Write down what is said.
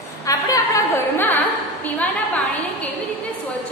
આપણે આપણા ઘરમાં પીવાના પાણીને કેવી રીતે સ્વચ્છ